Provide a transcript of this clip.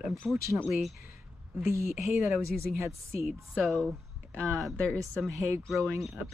Unfortunately, the hay that I was using had seeds, so there is some hay growing up.